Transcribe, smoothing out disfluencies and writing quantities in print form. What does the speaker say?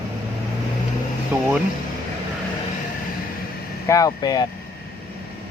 098